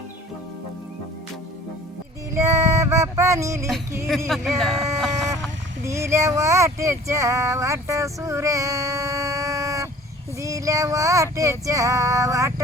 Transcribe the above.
दिल्या बापानी लिखी दिल्या, दिल्या वाटेच्या वाट सुऱ्या, दिल्या वाटेच्या वाट.